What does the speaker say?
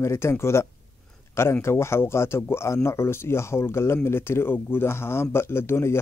Maritaankooda. Qaranka waxa uu qaata go'aano culus iyo howlgallo militari oo guud ahaanba la doonaya.